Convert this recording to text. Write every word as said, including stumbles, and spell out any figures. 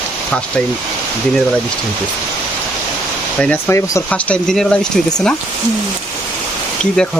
First time দিনের বেলায় বৃষ্টি হইতেছে। তাই নাসমা, এবছর ফার্স্ট টাইম দিনের বেলায় বৃষ্টি হইতেছে না? কি দেখো?